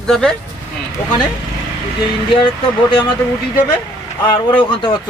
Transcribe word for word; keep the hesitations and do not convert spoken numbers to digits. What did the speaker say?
যাবে ওখানে, ওই যে ইন্ডিয়ার একটা বোটে আমাদের উঠিয়ে দেবে, আর ওরা ওখান থেকে আবার।